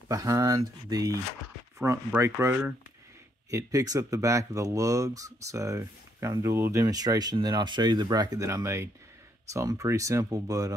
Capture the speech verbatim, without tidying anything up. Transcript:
behind the front brake rotor. It picks up the back of the lugs, so I'm gonna do a little demonstration, then I'll show you the bracket that I made. Something pretty simple, but